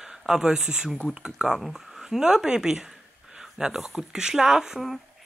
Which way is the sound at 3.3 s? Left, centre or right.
Centre.